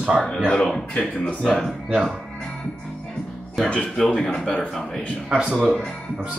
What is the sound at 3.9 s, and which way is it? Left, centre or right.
Speech, centre.